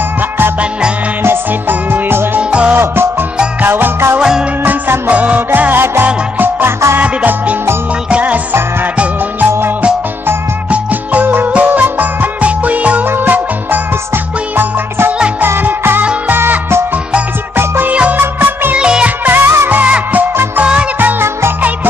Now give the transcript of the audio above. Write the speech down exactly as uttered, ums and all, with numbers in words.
Baa bana nasib buyuang ko, kawan-kawan nan samo gadang, lah abih babini kasadonyo. Yuang, ondeh buyuang, usah buyuang salahkan amak. Sipaik buyuang nan pamiliah bana, makonyo talambek ai.